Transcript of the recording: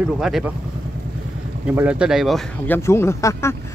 Đồ quá đẹp không? Nhưng mà lên tới đây bảo không dám xuống nữa.